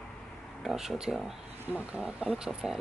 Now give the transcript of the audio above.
I'll show it to y'all. Oh my god, I look so fat.